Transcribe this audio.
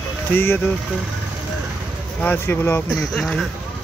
ठीक है दोस्तों, आज के ब्लॉग में इतना ही।